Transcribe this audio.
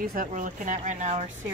That we're looking at right now are